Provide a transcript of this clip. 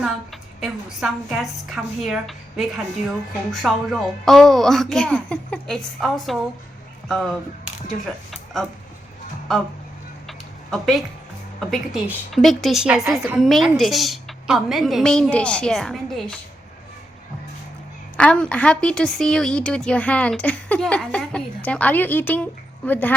If some guests come here, we can do 红烧肉。 Oh, okay. Yeah, it's also 就是 a big dish. Big dish, yes. This main I can say dish. Oh, main dish. Main dish, yeah. It's main dish. I'm happy to see you eat with your hand. Yeah, I like it. Are you eating with